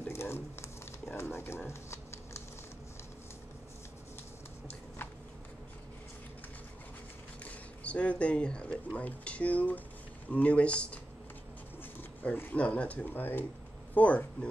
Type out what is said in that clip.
Again. Yeah, I'm not gonna. Okay. So there you have it, my two newest, or no, not two, my four newest.